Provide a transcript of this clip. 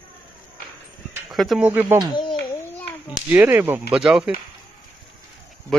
खत्म हो गए बम। ये रे बम, बजाओ फिर।